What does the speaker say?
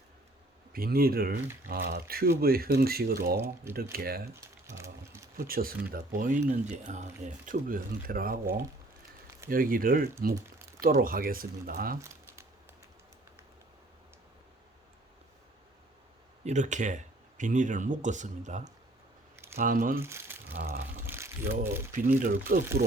비닐을 튜브 형식으로 이렇게 붙였습니다. 보이는지, 예, 튜브 형태로 하고 여기를 묶도록 하겠습니다. 이렇게 비닐을 묶었습니다. 다음은 요 비닐을 거꾸로.